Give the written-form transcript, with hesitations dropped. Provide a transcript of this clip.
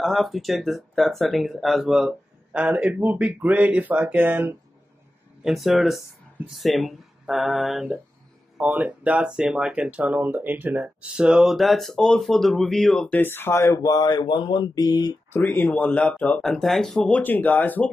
I have to check that settings as well. And it would be great if I can insert a SIM, and on that SIM I can turn on the internet. So that's all for the review of this Haier Y11B 3-in-1 laptop, and thanks for watching, guys. Hope